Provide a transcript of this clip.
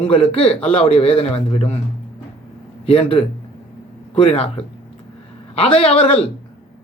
உங்களுக்கு அல்லாஹ்வுடைய வேதனை வந்துவிடும் என்று கூறினார்கள். அதை அவர்கள்